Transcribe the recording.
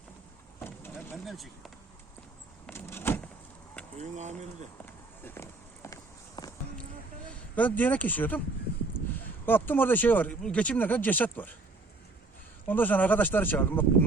Ben de mi çekeyim? Köyün amiri de. Ben diyerek geçiyordum. Baktım orada şey var. Geçimle kadar ceset var. Ondan sonra arkadaşları çağırdım. Bak.